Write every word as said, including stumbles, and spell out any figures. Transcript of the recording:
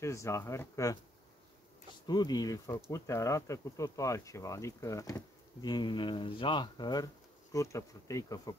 Zahăr, că studiile făcute arată cu totul altceva, adică din zahăr, turtă proteică făcută.